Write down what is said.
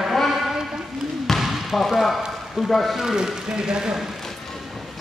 One. Pop out. Who got shooter? Kenny, back up.